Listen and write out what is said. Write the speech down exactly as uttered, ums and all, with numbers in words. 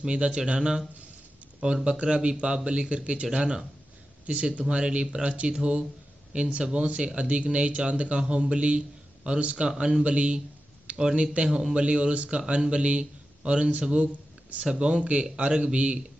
मेदा चढ़ाना और बकरा भी पाप बलि करके चढ़ाना, जिसे तुम्हारे लिए प्रायश्चित हो। इन सबों से अधिक नए चांद का होम बलि और उसका अन्न बलि और नित्य होम बलि और उसका अन्न बलि और उन सबों सबों के अर्घ भी।